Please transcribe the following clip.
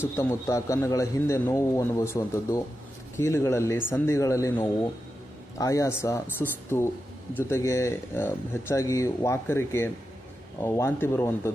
ಸುತ್ತಮುತ್ತ ಕಣ್ಣುಗಳ ಹಿಂದೆ ನೋವು ಅನುಭವಿಸುವಂಥದ್ದು, ಕೀಲುಗಳಲ್ಲಿ ಸಂಧಿಗಳಲ್ಲಿ ನೋವು, ಆಯಾಸ, ಸುಸ್ತು, ಜೊತೆಗೆ ಹೆಚ್ಚಾಗಿ ವಾಕರಿಕೆ, ವಾಂತಿ ಬರುವಂಥದ್ದು.